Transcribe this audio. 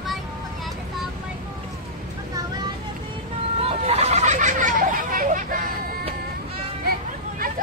Pegawai ada sampai. Pegawai ada bino.